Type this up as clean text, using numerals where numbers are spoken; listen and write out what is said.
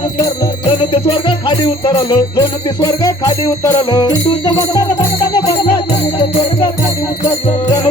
उतरलं. जणू ते स्वर्ग खाली उतरलं, जणू ते स्वर्ग खाली उतरलं. झेंडूचं वस्त्र भक्ताने भरलं, जणू ते स्वर्ग खाली उतरलं. जणू.